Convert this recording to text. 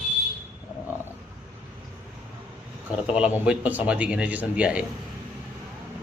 खरं तर मला मुंबईत पण समाधी घेण्याची संधी आहे.